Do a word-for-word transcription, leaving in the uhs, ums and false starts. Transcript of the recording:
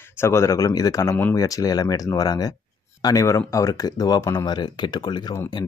சகோதரர்களும் இதுக்கான முன்முயற்சிகளை எல்லாமே எடுத்துன்னு வராங்க. அனைவரும் அவருக்கு துவா பண்ணுமாறு கேட்டுக்கொள்கிறோம்.